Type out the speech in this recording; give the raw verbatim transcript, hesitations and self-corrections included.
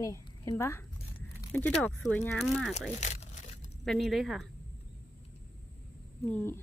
นี่เห็นปะ มันจะดอกสวยงามมากเลย แบบนี้เลยค่ะ นี่